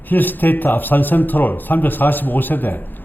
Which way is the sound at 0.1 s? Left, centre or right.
Left.